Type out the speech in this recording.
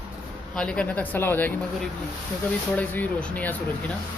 खाली करने तक सलाह हो जाएगी मगरिब की, क्योंकि अभी थोड़ी सी रोशनी है सूरज की ना।